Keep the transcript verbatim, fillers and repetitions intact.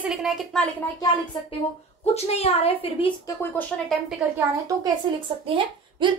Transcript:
लिखना है, कितना लिखना है, क्या लिख सकते हो, कुछ नहीं आ रहा है फिर भी इसका कोई क्वेश्चन अटेम्प्ट करके आना है तो कैसे लिख सकते हैं। Will.